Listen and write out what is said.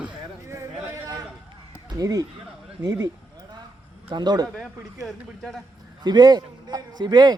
നീതി നീതി ചന്തോട്. സിബേ സിബേ.